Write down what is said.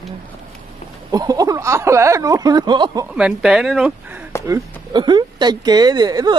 អូអស់แล้วនោះមែនតើនោះចាច់គេទៀត។